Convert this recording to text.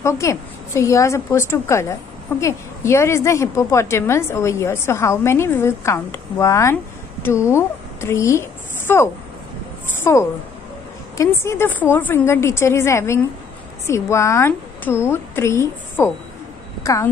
Okay, so you are supposed to color. Okay, here is the hippopotamus over here. So how many we will count? 1, 2, 3, 4. 4. Can see the four finger teacher is having. See, 1, 2, 3, 4. Count.